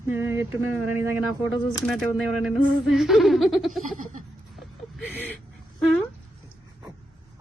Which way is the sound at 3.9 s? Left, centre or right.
Right.